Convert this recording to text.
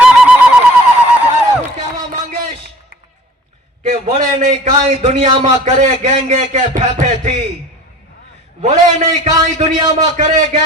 ત્યારે હું કહેવા માંગીશ કે વળે નહીં કાંઈ દુનિયામાં કરે ગેંગે કે ફેફેથી, વળે નહીં કાંઈ દુનિયામાં કરે.